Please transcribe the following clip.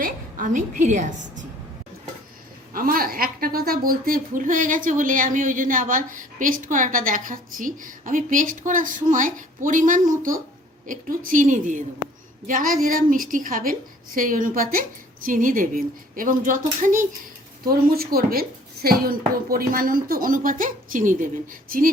আমি ফিরে আসছি। আমার একটা কথা বলতে ভুল হয়ে গেছে বলে আমি ওই জন্য আবার পেস্ট করাটা দেখাচ্ছি। আমি পেস্ট করার সময় পরিমাণ মতো একটু চিনি দিয়ে দেবো। যারা যেরকম মিষ্টি খাবেন সেই অনুপাতে চিনি দেবেন এবং যতখানি তরমুজ করবেন সেই পরিমাণ অনুপাতে চিনি দেবেন। চিনি।